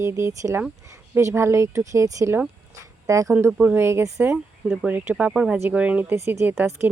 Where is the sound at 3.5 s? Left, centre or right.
Centre.